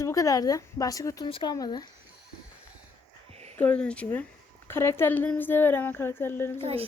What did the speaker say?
Bu kadardı. Başka kutumuz kalmadı. Gördüğünüz gibi. Karakterlerimiz de var, hemen karakterlerimizi de.